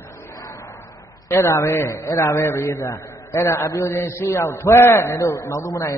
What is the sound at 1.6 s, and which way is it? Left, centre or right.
Speech, left.